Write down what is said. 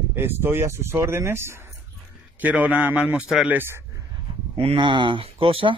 Estoy a sus órdenes. Quiero nada más mostrarles una cosa.